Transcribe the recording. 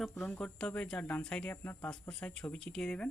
পূরণ করতে হবে, যার ডান সাইডে আপনার পাসপোর্ট সাইজ ছবি চিটিয়ে দেবেন।